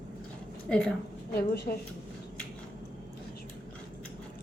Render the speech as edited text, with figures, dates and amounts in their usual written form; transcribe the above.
এটা। লেবু শেষ।